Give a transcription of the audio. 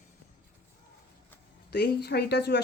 তো এই শাড়িটা 84।